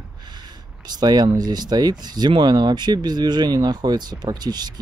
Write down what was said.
Постоянно здесь стоит. Зимой она вообще без движения находится практически.